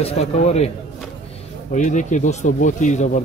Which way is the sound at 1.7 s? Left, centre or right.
Left.